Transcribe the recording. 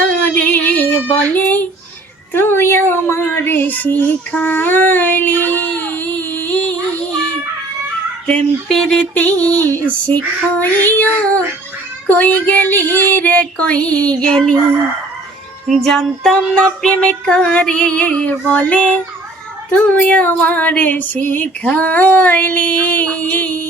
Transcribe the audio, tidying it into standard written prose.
রে বলে তুই আমার শিখাইলি, প্রেম প্রীতি শিখাইয়া কই গেলি রে কই গেলি। জানতাম না প্রেমে কারে বলে, তুই আমার শিখাইলি।